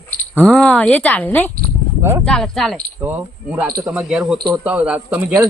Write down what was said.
હા, એ ચાલે નહીં? બરાબર. ચાલે ચાલે. તો હું રાતે તમારા ઘેર હોતો હતો, રાત તમે ઘેર.